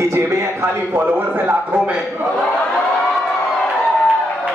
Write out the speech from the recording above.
जेबें हैं खाली, फॉलोअर्स है लाखों में।